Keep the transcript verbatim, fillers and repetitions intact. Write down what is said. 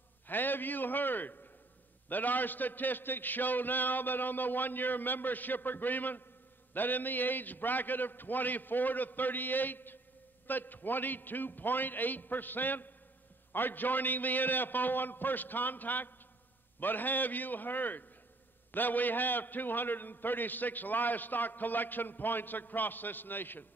Have you heard that our statistics show now that on the one-year membership agreement, that in the age bracket of twenty-four to thirty-eight, that twenty-two point eight percent are joining the N F O on first contact? But have you heard that we have two hundred thirty-six livestock collection points across this nation?